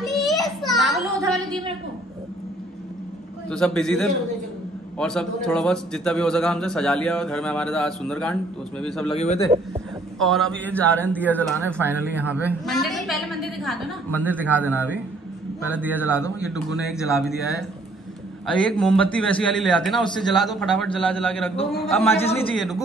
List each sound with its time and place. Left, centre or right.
0.0 s a sound: centre
3.4 s a man's voice: centre
9.1 s a man's voice: centre
10.1 s a man's voice: centre
16.0 s a man's voice: centre
18.5 s a man's voice: centre
22.1 s a man's voice: centre
22.5 s a man's voice: centre